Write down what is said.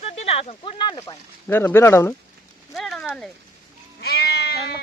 दिलं असं कुठून आणलं पाणी? जरा बिराडाव ना. बिराडून आणलं. मग.